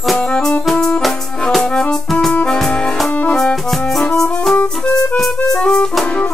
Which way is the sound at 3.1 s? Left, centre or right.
Left.